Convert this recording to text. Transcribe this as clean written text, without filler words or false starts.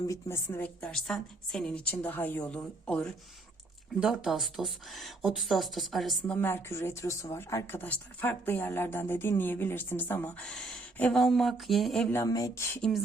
Bitmesini beklersen senin için daha iyi olur. 4 Ağustos 30 Ağustos arasında Merkür Retrosu var. Arkadaşlar, farklı yerlerden de dinleyebilirsiniz ama ev almak, evlenmek, imza